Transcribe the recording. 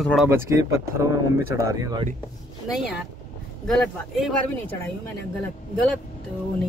थोड़ा बच के पत्थरों में मम्मी चढ़ा रही है गाड़ी। नहीं यार गलत बात, एक बार भी नहीं चढ़ाई हूँ मैंने, गलत गलत वो नहीं।